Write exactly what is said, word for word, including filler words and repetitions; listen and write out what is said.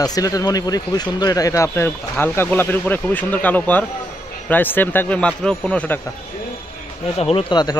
সিলেটের মণিপুরি খুবই সুন্দর। এটা এটা আপনার হালকা গোলাপের উপরে খুবই সুন্দর কালো পাড়, প্রাইস সেম থাকবে মাত্র পনেরোশো টাকা। এটা হলুদ কালার দেখেন।